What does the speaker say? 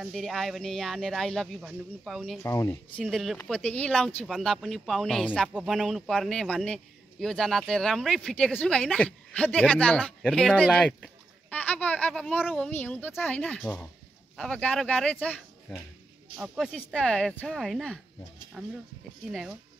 मन्दिर आयो भने यहाँनिर I love you भन्नु पनि पाउने, पाउने, सिन्दुर पोते यहीँ लाउँछु भन्दा पनि पाउने हिसाबको बनाउनु पर्ने भन्ने योजना चाहिँ राम्रै फिटेको छु होइन। देखा जाला, हेर्न लायक। अब मरुभूमि हिउँदो छ होइन, अब गाह्रो गाह्रै छ, कोसिस त छ होइन हाम्रो, त्यति नै हो।